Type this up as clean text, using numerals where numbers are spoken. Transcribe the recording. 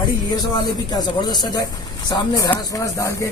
गाड़ी लिए वाले भी क्या जबरदस्त सजाए, सामने घास वास डाल के।